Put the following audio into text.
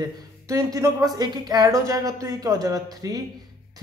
तो इन तीनों के पास एक एक ऐड हो जाएगा, तो ये क्या हो जाएगा 3।